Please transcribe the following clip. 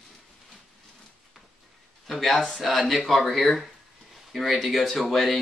What's up guys, Nick Carver here, getting ready to go to a wedding.